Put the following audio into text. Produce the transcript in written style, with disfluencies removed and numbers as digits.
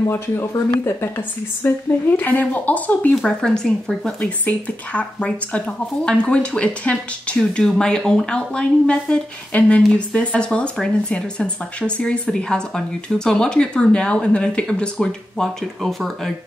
Watching Over Me that Becca C. Smith made. And I will also be referencing frequently Save the Cat Writes a Novel. I'm going to attempt to do my own outlining method and then use this as well as Brandon Sanderson's lecture series that he has on YouTube. So I'm watching it through now, and then I think I'm just going to watch it over